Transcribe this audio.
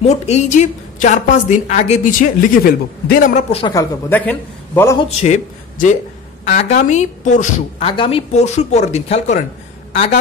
মোট এই যে 4-5 দিন আগে পিছিয়ে লিখে ফেলবো, দেন আমরা প্রশ্ন খেয়াল করবো। দেখেন বলা হচ্ছে যে আগামী পরশু পরের দিন, খেয়াল করেন।